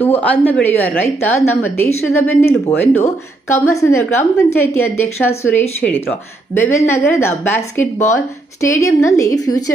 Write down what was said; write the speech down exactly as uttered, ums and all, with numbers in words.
ಅನ್ನ ಬೆಳೆಯುವ ರೈತ ನಮ್ಮ ದೇಶದ ಬೆನ್ನೆಲುಬು ಎಂದು ಕಮ್ಮಸಂದ್ರ ಗ್ರಾಮ ಪಂಚಾಯಿತಿ ಅಧ್ಯಕ್ಷ ಸುರೇಶ್ ಹೇಳಿದರು. ಬೆಮೆಲ್ ನಗರದ ಬಾಸ್ಕೆಟ್ ಬಾಲ್ ಸ್ಟೇಡಿಯಂನಲ್ಲಿ ಫ್ಯೂಚರ್.